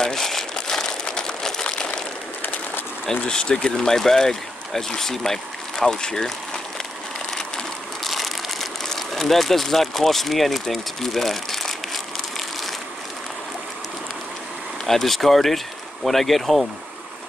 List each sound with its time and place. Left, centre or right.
0.0 s crumpling: centre
3.3 s speech: centre
7.3 s a sound: centre
14.9 s speech: centre